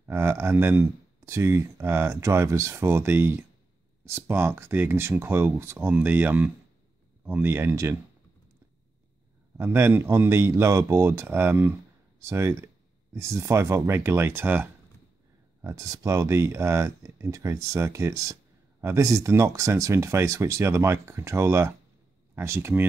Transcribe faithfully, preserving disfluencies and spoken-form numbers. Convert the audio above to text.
uh, and then two uh, drivers for the spark, the ignition coils on the um, on the engine. And then on the lower board, um, so this is a five volt regulator uh, to supply all the uh, integrated circuits. Uh, this is the knock sensor interface, which the other microcontroller actually communicates.